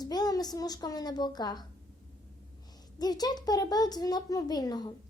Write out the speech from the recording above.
З білими смужками на боках. Дівчат перебив дзвінок мобільного.